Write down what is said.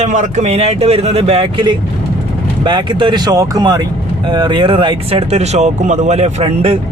Work മെയിനായിട്ട് വരുന്നത് ബാക്കിലത്തെ ഒരു ഷോക്ക് മാറി, റിയർ റൈറ്റ് സൈഡത്തെ ഒരു ഷോക്കും അതുപോലെ ഫ്രണ്ട്.